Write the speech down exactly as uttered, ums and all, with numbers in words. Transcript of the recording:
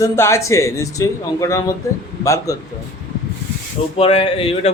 তো আছে নিশ্চয়ই অঙ্কটার মধ্যে, বার করতে হবে। উপরে এই ওটা।